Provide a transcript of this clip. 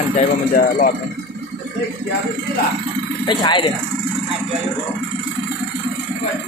มั่นใจว่ามันจะรอดไหม ไม่ใช้เดี๋ยว